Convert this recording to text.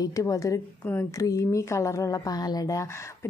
പോലത്തെ ഒരു ക്രീമി കളറുള്ള പാലട.